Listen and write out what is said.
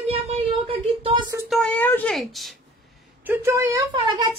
Minha mãe louca gritou, assustou eu, gente. Tchutchu eu, fala gatinha.